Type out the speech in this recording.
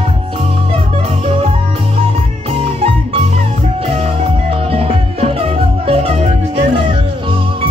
Siempre trabajando con Edgar Lino Parodi.